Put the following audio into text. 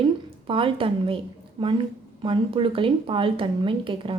பால் தன்மை, மண்புழுக்களின் பால் தன்மைன்னு கேட்குறாங்க.